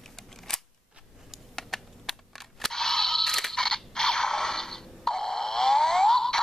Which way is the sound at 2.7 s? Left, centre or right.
Centre.